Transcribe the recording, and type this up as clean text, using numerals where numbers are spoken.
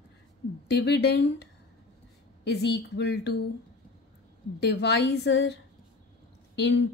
Dividend is equal to divisor into